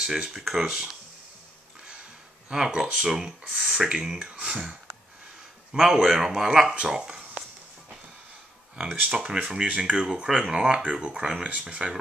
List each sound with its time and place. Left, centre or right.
0.0 s speech: centre
2.5 s speech: centre
5.7 s speech: centre
9.0 s speech: centre